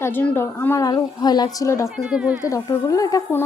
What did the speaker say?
তার জন্য আমার আরও ভয় লাগছিলো ডক্টরকে বলতে। ডক্টর বললো এটা কোনো।